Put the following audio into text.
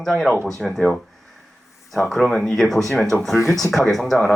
성장이라고 보시면 돼요. 자, 그러면 이게 보시면 좀 불규칙하게 성장을.